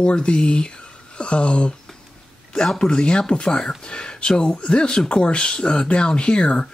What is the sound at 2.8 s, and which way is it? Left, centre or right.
Speech, left.